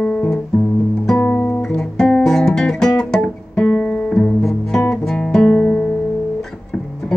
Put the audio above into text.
(no speech)